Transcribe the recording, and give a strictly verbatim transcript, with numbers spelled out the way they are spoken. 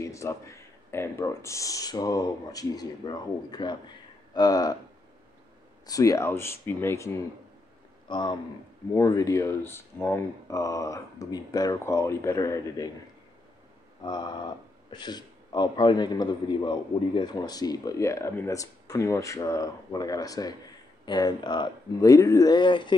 And stuff. And bro, it's so much easier, bro. Holy crap. Uh, so yeah, I'll just be making um, more videos, long, uh, they'll be better quality, better editing. Uh, it's just, I'll probably make another video about what do you guys wanna see, but yeah, I mean, that's pretty much, uh, what I gotta say. And, uh, later today, I think.